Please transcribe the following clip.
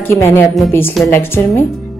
कि मैंने अपने पिछले लेक्चर में।